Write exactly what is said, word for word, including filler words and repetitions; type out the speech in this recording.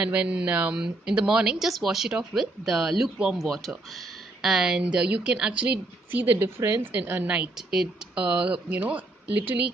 And when um, in the morning, just wash it off with the lukewarm water, and uh, you can actually see the difference in a night. It uh, you know literally.